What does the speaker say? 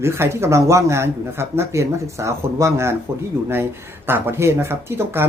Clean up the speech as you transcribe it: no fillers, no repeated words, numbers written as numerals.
หรือใครที่กำลังว่างงานอยู่นะครับ นักเรียนนักศึกษาคนว่างงานคนที่อยู่ในต่างประเทศนะครับ ที่ต้องการ